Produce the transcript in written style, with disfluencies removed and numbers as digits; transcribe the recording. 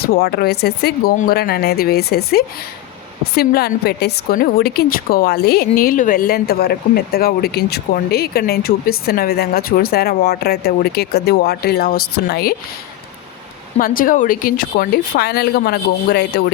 Water వేసేసి గోంగూరను అనేది వేసేసి సిమ్లో అని పెట్టేసుకొని ఉడికించుకోవాలి. నీళ్లు వెళ్ళేంత వరకు మెత్తగా ఉడికించుకోండి. ఇక్కడ నేను చూపిస్తున్న విధంగా చూసారా, వాటర్ అయితే ఉడికే కొద్దీ వాటర్ ఇలా వస్తున్నాయి. మంచిగా ఉడికించుకోండి. ఫైనల్గా మన గోంగూర అయితే.